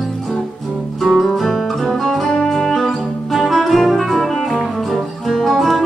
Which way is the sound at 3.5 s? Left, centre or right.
Centre.